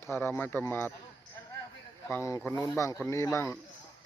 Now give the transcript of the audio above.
ถ้าเราไม่ประมาท ฟังคนนู้นบ้างคนนี้บ้าง